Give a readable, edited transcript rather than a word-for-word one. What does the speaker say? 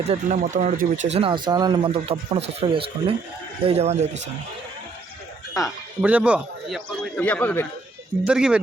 ఎట్లెట్లున్నాయి మొత్తం కూడా చూపించేసి నా ఛానల్ని మొత్తం తప్పకుండా సబ్స్క్రైబ్ చేసుకోండి. జై జవాన్, జై కిసాన్. ఇప్పుడు చెప్పు. ఇద్దరికి.